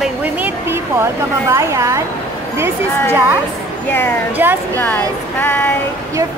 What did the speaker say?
We meet people, kababayan. This is Jazz. Yes. Jasmine. Hi. Your